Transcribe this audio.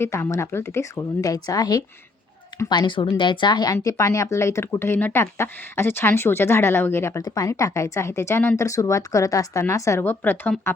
ते तामण आपल्याला तिथे सोडून द्यायचं आहे, पाणी सोडून द्यायचं आहे. आणि ते पाणी आपल्याला इतर कुठेही न टाकता असं छान शोच्या झाडाला वगैरे आपल्याला ते पाणी टाकायचं आहे. त्याच्यानंतर सुरुवात करत असताना सर्वप्रथम.